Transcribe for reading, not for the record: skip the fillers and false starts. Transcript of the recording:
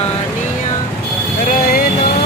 रहे।